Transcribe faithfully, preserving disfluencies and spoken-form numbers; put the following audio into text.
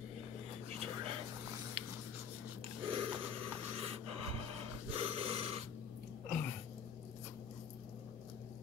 You doing that?